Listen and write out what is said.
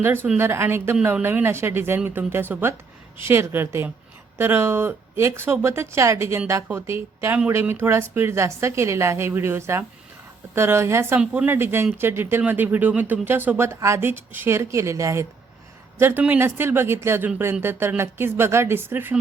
सुंदर सुंदर आणि एकदम नवनवीन अशा डिझाईन मी तुमच्यासोबत शेअर करते. तर एक सोबतच चार डिझाईन दाखवते, त्यामुळे मी थोडा स्पीड जास्त केलेला आहे व्हिडिओचा. तर ह्या संपूर्ण डिझाईनच्या डिटेलमध्ये व्हिडिओ मी तुमच्यासोबत आधीच शेअर केलेले आहेत. जर तुम्ही नसतील बघितले अजूनपर्यंत तर नक्कीच बघा. डिस्क्रिप्शन.